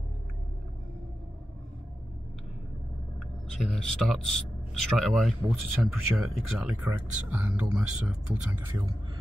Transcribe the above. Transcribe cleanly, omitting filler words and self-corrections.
See, there starts straight away, water temperature exactly correct, and almost a full tank of fuel.